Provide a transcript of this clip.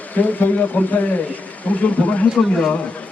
저희가 검찰에 정식으로 고발할 겁니다.